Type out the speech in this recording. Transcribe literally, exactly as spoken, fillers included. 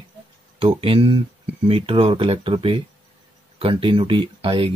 तो in metre और collector पे कंटिन्यूटी आएगी।